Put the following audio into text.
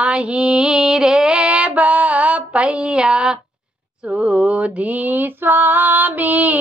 नाही रे बपैया सुधी स्वामी।